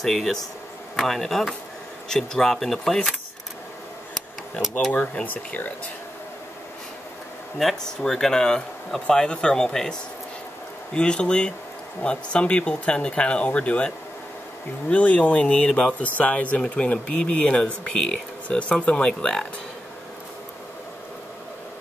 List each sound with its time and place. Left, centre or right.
0.0 s speech: centre
4.9 s speech: left
7.6 s speech: centre
11.0 s speech: centre